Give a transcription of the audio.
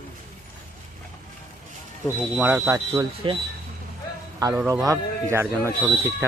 তো হুক মারার কাজ চলছে, আলোর অভাব, যার জন্য ছবি ঠিকঠাক।